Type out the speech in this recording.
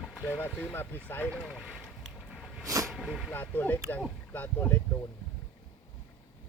แปลว่าซื้อมาผิดไซส์แล้ว ดูปลาตัวเล็กยังปลาตัวเล็กโดน